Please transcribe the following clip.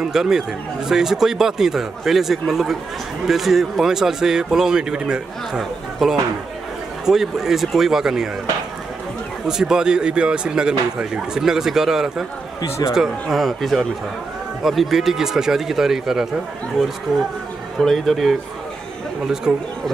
हम घर में थे, जैसे ऐसी कोई बात नहीं था पहले से, मतलब पहले 5 साल से पुलवामा में ड्यूटी में था, पुलवामा में कोई ऐसे कोई वाक़ा नहीं आया। उसके बाद ये श्रीनगर में ही था ड्यूटी, श्रीनगर से घर आ रहा था उसका, हाँ PCR में था। अपनी बेटी की इसका शादी की तैयारी कर रहा था और इसको थोड़ा इधर ये मतलब इसको।